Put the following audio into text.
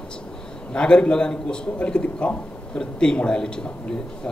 नागरिक लगानी कोषको अलिकति कम, तर त्यही मोडालिटीमा।